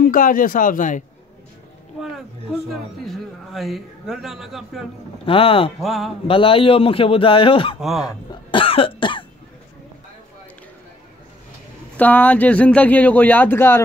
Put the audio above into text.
ڪار جي حساب سان آهي. معنيٰ قدرتي آهي، ننڍا لڳا پيا آهن. ها. ڀلا اهو مون کي ٻڌايو. ها. توهان جي زندگيء جو ڪو يادگار.